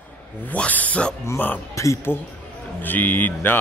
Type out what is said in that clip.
What's up, my people? G.